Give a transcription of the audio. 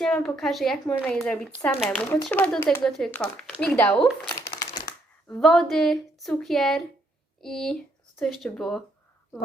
Ja Wam pokażę, jak można je zrobić samemu. Potrzeba do tego tylko migdałów, wody, cukier i co jeszcze było?